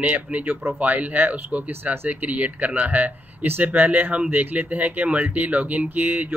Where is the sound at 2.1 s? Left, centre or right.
Right.